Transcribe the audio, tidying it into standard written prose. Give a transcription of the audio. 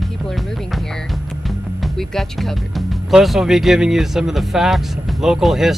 People are moving here. We've got you covered. Plus, we'll be giving you some of the facts, local history.